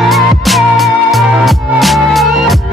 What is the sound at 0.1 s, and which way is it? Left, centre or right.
Music, centre.